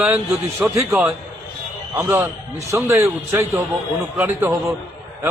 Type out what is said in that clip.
যদি সঠিক হয়, আমরা নিঃসন্দেহে উৎসাহিত হব, অনুপ্রাণিত হব।